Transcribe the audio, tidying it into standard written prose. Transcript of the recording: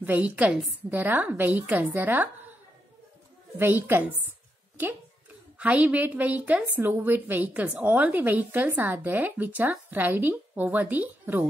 Vehicles. There are vehicles. There are vehicles. Okay. High weight vehicles, low weight vehicles. All the vehicles are there which are riding over the road.